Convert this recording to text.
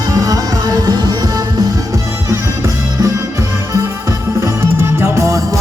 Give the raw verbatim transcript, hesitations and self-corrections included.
เจ้าอ่อน